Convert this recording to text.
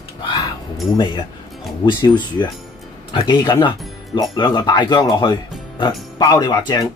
哇，好味啊，好消暑啊！啊，記緊啊，落兩嚿大薑落去，包你話正。